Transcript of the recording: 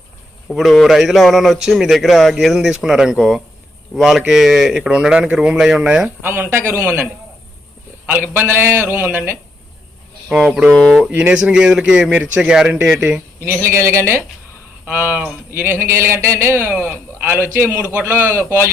ఇప్పుడు రైతులు ఎవరైనా వచ్చి మీ దగ్గర గేదెలు తీసుకున్నారనుకో, వాళ్ళకి ఇక్కడ ఉండడానికి రూమ్లు అవి ఉన్నాయా? ఉంటాకి రూమ్ ఉందండి, వాళ్ళకి ఇబ్బంది లేని రూమ్ ఉందండి. ఇప్పుడు ఈనేసిన గేదెలకి మీరు ఇచ్చే గ్యారంటీ ఏంటి? ఈ నేసిన గేదెలకండి, ఈ నేసిన గేదెల కంటే అండి వాళ్ళు వచ్చి 3 పూటలు పాలు.